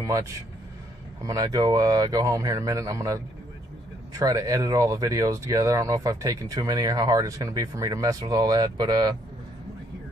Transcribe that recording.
Much. I'm gonna go home here in a minute. I'm gonna try to edit all the videos together. I don't know if I've taken too many or how hard it's gonna be for me to mess with all that, but.